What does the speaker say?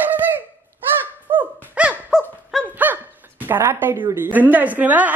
Karate duty. ഇതിന്റെ ice cream.